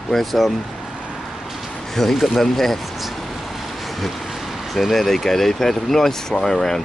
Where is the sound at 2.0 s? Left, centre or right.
Centre.